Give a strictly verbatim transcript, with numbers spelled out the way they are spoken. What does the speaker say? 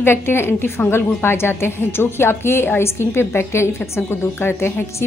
Bacteria anti fungal गुण पाए जाते हैं जो कि आपके स्किन पे बैक्टीरिया इन्फेक्शन को दूर करते हैं। किसी।